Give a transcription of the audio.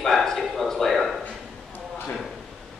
Fat 6 months later.